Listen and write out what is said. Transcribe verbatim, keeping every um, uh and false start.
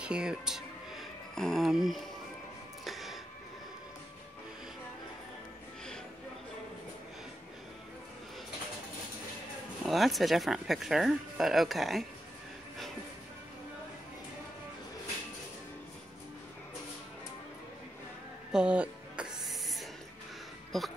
Cute. Um, well, that's a different picture, but okay. Books. Books.